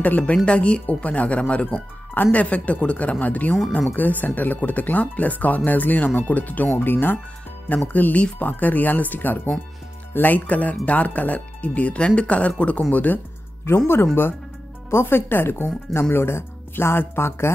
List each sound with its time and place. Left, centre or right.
0.0 s speech: left
0.5 s speech: left
14.9 s speech: left